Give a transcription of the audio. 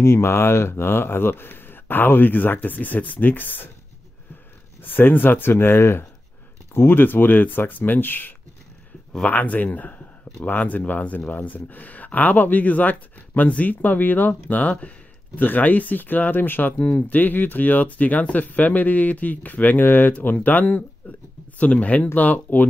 Minimal, ne? Also, aber wie gesagt, das ist jetzt nichts sensationell Gutes, wo du jetzt sagst, Mensch, Wahnsinn, Wahnsinn, Wahnsinn, Wahnsinn. Aber wie gesagt, man sieht mal wieder, na, 30 Grad im Schatten, dehydriert, die ganze Family, die quengelt und dann zu einem Händler und